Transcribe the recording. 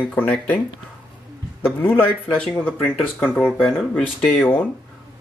Connecting. The blue light flashing on the printer's control panel will stay on.